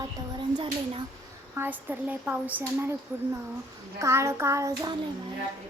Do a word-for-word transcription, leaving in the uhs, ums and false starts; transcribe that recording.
वातावरण झालंय ना आज तर लय पाऊस येणार आहे, पूर्ण काळं काळं झालंय. रात्री.